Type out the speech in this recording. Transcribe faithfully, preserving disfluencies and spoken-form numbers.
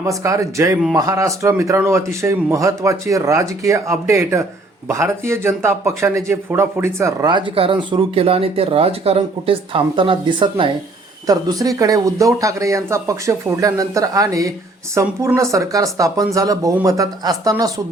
नमस्कार, जय महाराष्ट्र. मित्रांनो, अतिशय महत्त्वाची राजकीय अपडेट. भारतीय जनता पक्षाने जे फोडाफोडीचं राजकारण सुरू केलं आणि ते राजकारण कुठेच थांबताना दिसत नाही, तर दुसरीकडे उद्धव ठाकरे यांचा पक्ष फोडल्यानंतर आणि संपूर्ण सरकार स्थापन झालं बहुमतात असताना सुद्धा.